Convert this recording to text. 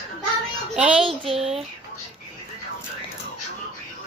এই যে।